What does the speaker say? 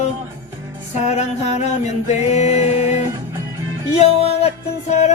사랑 하나면 돼. 영화 같은 사랑.